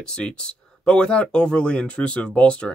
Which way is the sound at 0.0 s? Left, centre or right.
Centre.